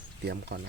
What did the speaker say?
เตรียมก่อนนะ